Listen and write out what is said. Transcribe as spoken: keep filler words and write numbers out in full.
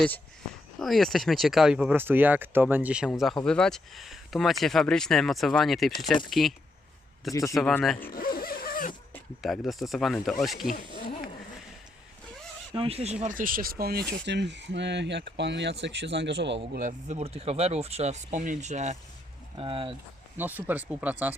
No i jesteśmy ciekawi po prostu, jak to będzie się zachowywać. Tu macie fabryczne mocowanie tej przyczepki dostosowane. Tak, dostosowane do ośki. Ja myślę, że warto jeszcze wspomnieć o tym, e, jak pan Jacek się zaangażował w ogóle w wybór tych rowerów. Trzeba wspomnieć, że e, no super współpraca z